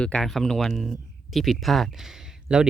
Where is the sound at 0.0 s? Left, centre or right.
Centre.